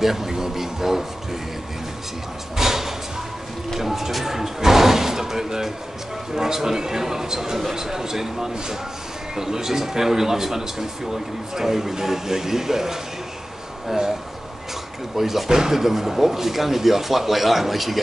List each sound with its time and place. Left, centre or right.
0.0 s a man's voice: centre
2.5 s speech: centre
15.1 s speech: centre